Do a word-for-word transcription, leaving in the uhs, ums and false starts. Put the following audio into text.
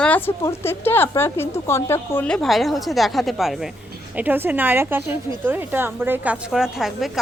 আছে প্রত্যেকটা, আপনারা কিন্তু কন্ট্যাক্ট করলে ভাইরা হচ্ছে দেখাতে পারবে। এটা হচ্ছে নায়রা কাটের ভিতরে, এটা আমরা কাজ করা থাকবে।